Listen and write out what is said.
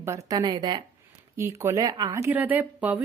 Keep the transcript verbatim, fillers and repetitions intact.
ಬರ್ತಾನೆ ಇದೆ. ಈ ಕೊಲೆ ಆಗಿರದೆ. ಪವಿ.